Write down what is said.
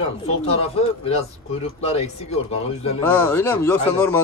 Sol tarafı biraz kuyruklar eksik oradan, o yüzden. Ha öyle mi? Yoksa Aynen. Normal.